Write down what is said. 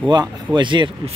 ووزير.